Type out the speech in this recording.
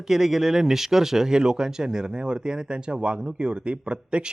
केले गेलेले निष्कर्ष हे लोकांच्या निर्णयावरती आणि त्यांच्या वागणुकीवरती प्रत्यक्ष.